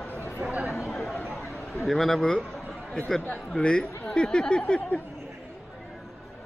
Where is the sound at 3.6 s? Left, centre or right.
Centre.